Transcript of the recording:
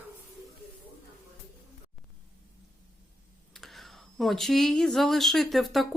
О, чи її залишити в такому